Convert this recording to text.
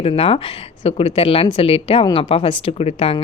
இருந்தான். ஸோ கொடுத்துர்லான்னு சொல்லிட்டு அவங்க அப்பா ஃபஸ்ட்டு கொடுத்தாங்க.